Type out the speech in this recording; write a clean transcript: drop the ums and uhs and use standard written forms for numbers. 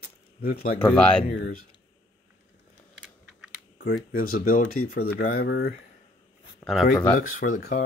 Look like provide mirrors. Great visibility for the driver. I don't know, great looks for the car.